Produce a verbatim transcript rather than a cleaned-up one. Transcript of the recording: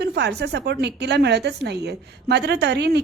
फारसा सपोर्ट निक्कीला मिळतच नाहीये. मात्र तरीही.